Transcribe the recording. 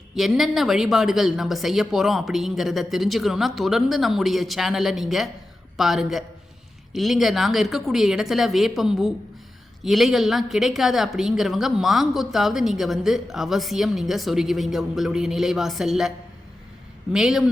என்னென்ன வழிபாடுகள் நம்ம செய்ய போகிறோம் அப்படிங்கிறத தெரிஞ்சுக்கணுன்னா தொடர்ந்து நம்முடைய சேனலை நீங்கள் பாருங்கள். இல்லைங்க, நாங்கள் இருக்கக்கூடிய இடத்துல வேப்பம்பூ இலைகள்லாம் கிடைக்காது அப்படிங்கிறவங்க மாங்கொத்தாவது நீங்கள் வந்து அவசியம் நீங்கள் சொருகி வைங்க உங்களுடைய நிலைவாசலில். மேலும்.